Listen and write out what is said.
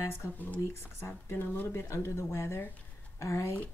Last couple of weeks because I've been a little bit under the weather. All right.